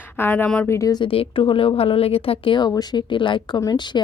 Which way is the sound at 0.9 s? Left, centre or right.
Left.